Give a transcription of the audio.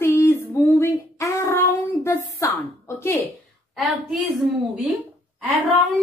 Is moving around the sun. Okay, Earth is moving around.